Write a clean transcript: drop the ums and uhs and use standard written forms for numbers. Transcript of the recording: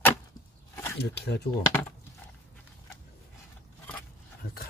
이렇게 해가지고.